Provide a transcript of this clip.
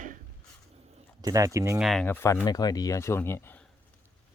จะได้กินง่ายๆครับ ฟันไม่ค่อยดีนะช่วงนี้